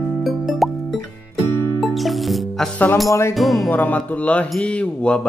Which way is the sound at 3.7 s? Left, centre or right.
Left.